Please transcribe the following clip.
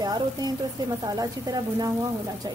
तैयार होते हैं, तो इसलिए मसाला अच्छी तरह भुना हुआ होना चाहिए।